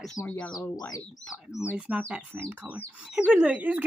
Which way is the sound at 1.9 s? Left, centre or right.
Right.